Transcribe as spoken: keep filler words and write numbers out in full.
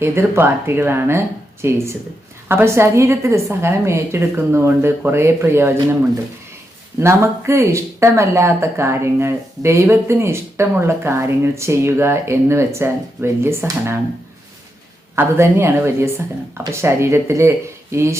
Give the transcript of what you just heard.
എതിർ പാർട്ടികളാണ് ജയിച്ചത്. അപ്പൊ ശരീരത്തിൽ സഹനം ഏറ്റെടുക്കുന്നതുകൊണ്ട് കുറേ പ്രയോജനമുണ്ട്. നമുക്ക് ഇഷ്ടമല്ലാത്ത കാര്യങ്ങൾ ദൈവത്തിന് ഇഷ്ടമുള്ള കാര്യങ്ങൾ ചെയ്യുക എന്ന് വെച്ചാൽ വലിയ സഹനമാണ്. അത് തന്നെയാണ് വലിയ സഹനം. അപ്പൊ ശരീരത്തിൽ ഈ